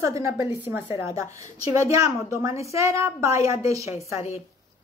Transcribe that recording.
Passate una bellissima serata. Ci vediamo domani sera, Baia dei Cesari.